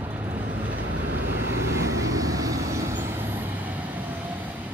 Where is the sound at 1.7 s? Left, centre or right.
Right.